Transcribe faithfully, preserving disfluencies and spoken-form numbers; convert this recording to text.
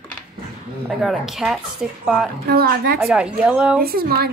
I got a cat Stikbot. Oh, wow, that's, I got yellow. This is mine.